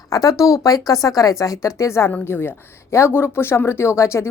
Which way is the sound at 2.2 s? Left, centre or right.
Left.